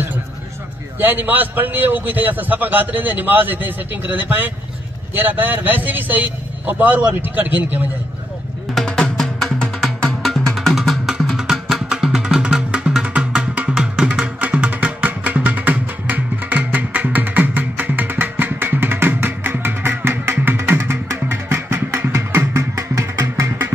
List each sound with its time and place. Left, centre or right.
0.9 s a man's voice: right
8.7 s music: centre; by 23.2 s right